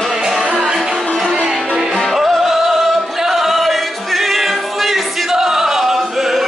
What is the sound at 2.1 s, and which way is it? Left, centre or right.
Music, centre.